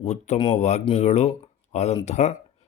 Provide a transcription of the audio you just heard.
ಉತ್ತಮ ವಾಗ್ಮಿಗಳು ಆದಂತಹ.